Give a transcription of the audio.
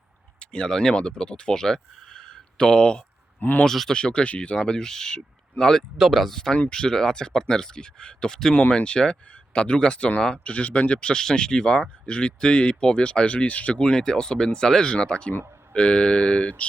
I nadal nie ma, dopiero to tworzę, to możesz to się określić. To nawet już, no ale dobra, zostańmy przy relacjach partnerskich. To w tym momencie ta druga strona przecież będzie przeszczęśliwa, jeżeli ty jej powiesz, a jeżeli szczególnie tej osobie zależy na takim